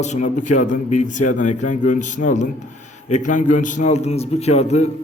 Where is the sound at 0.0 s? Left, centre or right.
Left.